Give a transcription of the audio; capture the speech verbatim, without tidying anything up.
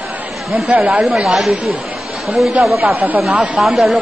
มันแพร่หลายหรือไม่หลายดูที่พระพุทธเจ้าประกาศศาสนาสามแดนโลก